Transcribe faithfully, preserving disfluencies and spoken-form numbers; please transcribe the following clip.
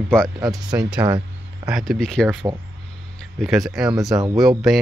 But at the same time, I have to be careful because Amazon will ban.